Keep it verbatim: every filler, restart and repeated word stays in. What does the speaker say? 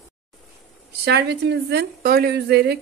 Şerbetimizin böyle üzeri